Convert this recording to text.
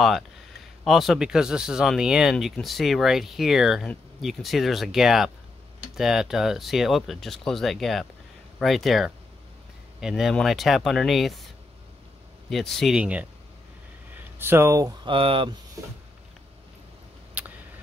Also, because this is on the end, you can see right here, you can see there's a gap that, see it, oh, just close that gap right there. And then when I tap underneath, it's seating it. So,